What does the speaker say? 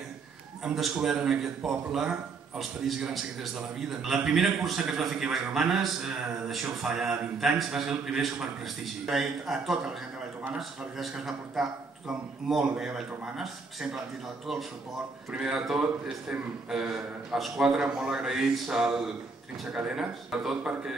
Hem descobert en aquest poble els petits grans secrets de la vida. La primera cursa que es va fer aquí a Vallromanes, d'això fa ja 20 anys, va ser el primer Superprestigi. Agraït a tota la gent de Vallromanes, la veritat és que es va portar tothom molt bé a Vallromanes, sempre han tingut tot el suport. Primer de tot, estem els quatre molt agraïts al Trinxacadenes, sobretot perquè